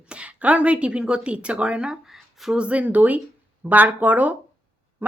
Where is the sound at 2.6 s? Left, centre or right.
Right.